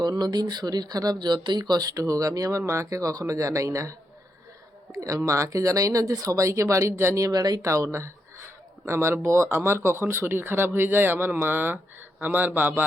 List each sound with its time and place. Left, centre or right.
0.0 s speech: right
7.3 s speech: right
7.6 s speech: right